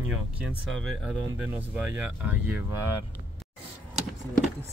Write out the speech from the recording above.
Quién sabe a dónde nos vaya a llevar.